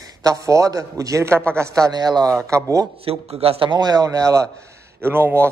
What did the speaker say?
Tá foda, o dinheiro que era pra gastar nela acabou. Se eu gastar mais R$1 nela, eu não almoço.